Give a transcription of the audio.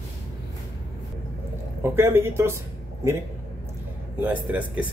Ok, amiguitos, miren nuestras quesadillas.